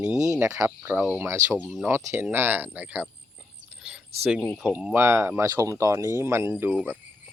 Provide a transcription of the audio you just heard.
นี้นะครับเรามาชมนอร์ทเทน่านะครับ ซึ่งผมว่ามาชมตอนนี้มันดูแบบ